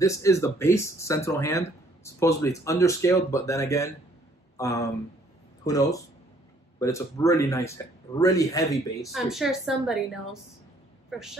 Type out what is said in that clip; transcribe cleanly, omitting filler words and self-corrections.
This is the base Sentinel hand. Supposedly it's underscaled, but then again, who knows? But it's a really nice, really heavy base. I'm sure somebody knows. For sure.